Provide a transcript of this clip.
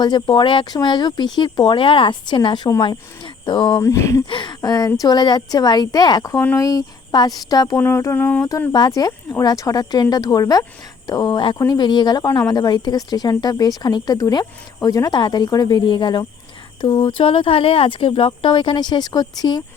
বলছে পরে এক সময় আসবো, পিসির পরে আর আসছে না সময়, তো চলে যাচ্ছে বাড়িতে। এখন ওই 5টা 15 টনেরো মতন বাজে, ওরা 6টার ট্রেনটা ধরবে, তো এখনই বেরিয়ে গেল, কারণ আমাদের বাড়ি থেকে স্টেশনটা বেশ খানিকটা দূরে, ওই জন্য তাড়াতাড়ি করে বেরিয়ে গেল। তো চলো তাহলে আজকে ব্লগটাও এখানে শেষ করছি।